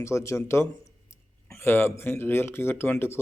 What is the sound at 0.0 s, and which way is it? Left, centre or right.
A man's voice, left.